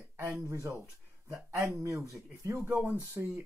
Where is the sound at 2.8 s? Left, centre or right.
Right.